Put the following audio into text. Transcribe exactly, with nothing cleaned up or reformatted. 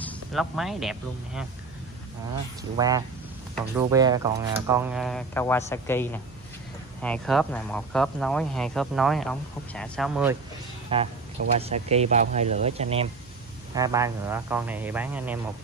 Lóc máy đẹp luôn nè ha. Đó, triệu ba. Còn Rube, còn con Kawasaki nè, hai khớp nè, một khớp nối, hai khớp nối, ống hút xả sáu mươi. À, Kawasaki bao hơi lửa cho anh em. Hai ba ngựa, con này thì bán anh em một.